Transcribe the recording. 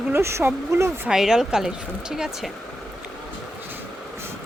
এগুলো সবগুলো viral collection, ঠিক আছে?